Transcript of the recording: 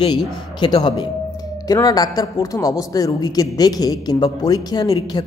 খেতে হবে। কেননা ডাক্তার প্রথম অবস্থায় রোগীকে দেখে কিংবা পরীক্ষা নিরীক্ষা।